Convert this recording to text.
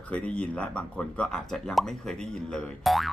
เคยได้ยินและบางคนก็อาจจะยังไม่เคยได้ยินเลย